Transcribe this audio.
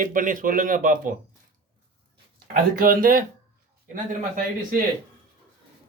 பண்ணி சொல்லுங்கள் பார்ப்போம். அதுக்கு வந்து என்ன தெரியுமா சைடிஷு?